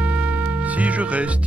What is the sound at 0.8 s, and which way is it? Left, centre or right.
Speech, right.